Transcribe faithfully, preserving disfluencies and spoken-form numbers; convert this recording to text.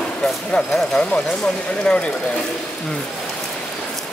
Salah, salah, salmon, salmon ni mana tahu dia katanya. Hmm.